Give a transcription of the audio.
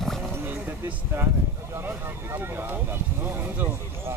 Měňte ty strany. Jak to dělá. No, Honzo.